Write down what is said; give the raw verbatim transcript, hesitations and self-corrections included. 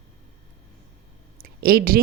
এই ড্রিঙ্ক।